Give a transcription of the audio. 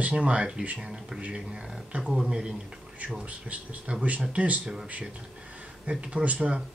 Снимает лишнее напряжение. Такого в мире нет ключевого стресс-теста. Обычно тесты вообще-то, это просто.